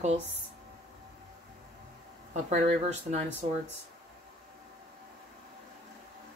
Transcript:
Upright or reverse, the Nine of Swords.